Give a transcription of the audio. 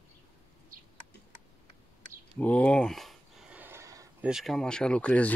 Bun. Deci cam așa lucrez.